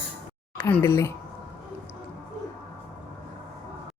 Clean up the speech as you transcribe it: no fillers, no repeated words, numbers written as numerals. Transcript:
കണ്ടില്ലേ?